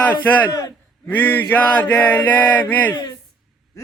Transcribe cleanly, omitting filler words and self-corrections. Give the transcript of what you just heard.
Mücadelemiz.